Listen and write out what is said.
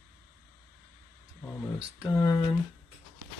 Almost done.